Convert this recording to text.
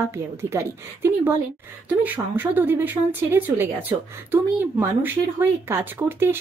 পাপিয়া অধিকারী। তিনি বলেন, তুমি সংসদ অধিবেশন ছেড়ে চলে গেছো, তুমি মানুষের হয়ে কাজ করতে।